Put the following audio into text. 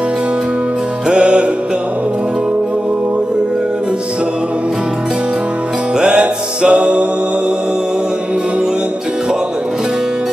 Had a daughter and a son. That son went to college.